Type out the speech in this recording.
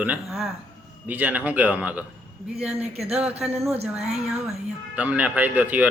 ને? હા. બીજાને શું કહેવા માંગો? બીજાને કે દવાખાને ન જવાય, અહીંયા અવાય એમ. તમને ફાયદો થયો.